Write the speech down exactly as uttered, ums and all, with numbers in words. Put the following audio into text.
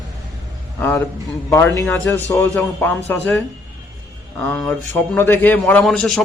আর burning আছে, sols এবং pumps আছে। আর স্বপ্ন দেখে, মরা মানুষের স্বপ্ন।